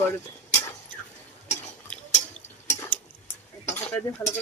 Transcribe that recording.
করবে। পাঁপড়টা দিয়ে ভালো করে।